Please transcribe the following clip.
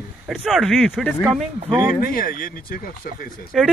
It's not reef, it is coming from. नहीं है, ये नीचे का सरफेस है। It.